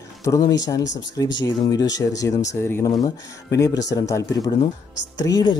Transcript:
തുടർന്നും ഈ channel subscribe ചെയ്തും വീഡിയോ ഷെയർ ചെയ്തും സഹകരിക്കണമെന്ന് വിനയപുരസ്സരം താല്പര്യപ്പെടുന്നു. സ്ത്രീയുടെ